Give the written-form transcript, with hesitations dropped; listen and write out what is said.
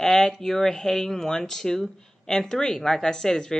Add your heading 1, 2, and 3. Like I said, it's very